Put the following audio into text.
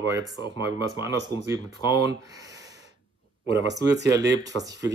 Aber jetzt auch mal, wenn man es mal andersrum sieht mit Frauen oder was du jetzt hier erlebt, was ich wirklich